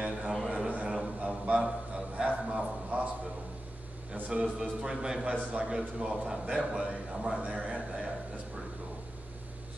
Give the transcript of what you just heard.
I'm about a half a mile from the hospital. And so there's those three main places I go to all the time. That way, I'm right there at that. That's pretty cool.